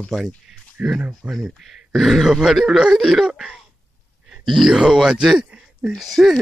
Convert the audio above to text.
Funny. Run up on him. Run up on him now, you know. Yo, watch it. See?